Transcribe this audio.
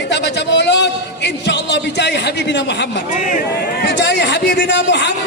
Kita baca maulud, insyaallah bijai Habibina Muhammad. Bijai Habibina Muhammad.